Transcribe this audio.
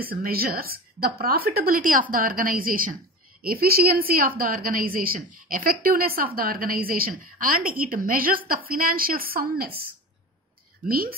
Measures the profitability of the organization, efficiency of the organization, effectiveness of the organization, and it measures the financial soundness. Means